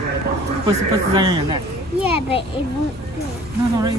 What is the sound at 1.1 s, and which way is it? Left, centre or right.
Speech, centre.